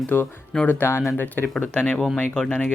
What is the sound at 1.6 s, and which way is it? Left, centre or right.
Speech, left.